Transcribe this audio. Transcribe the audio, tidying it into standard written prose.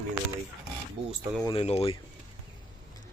Замінений. Був установлений новий.